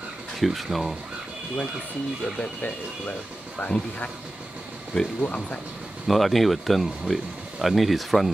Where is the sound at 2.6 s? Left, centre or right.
Left.